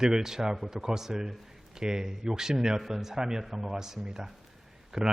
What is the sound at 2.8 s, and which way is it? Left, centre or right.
A man's voice, centre.